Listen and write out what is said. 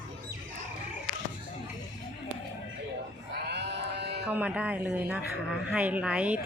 เข้ามาได้เลยนะคะ ไฮไลท์